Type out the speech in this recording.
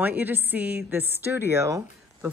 I want you to see the studio.